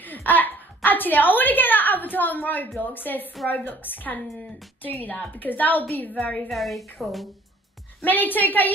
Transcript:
Actually, I want to get that avatar on Roblox if Roblox can do that, because that would be very, very cool. Mini 2K.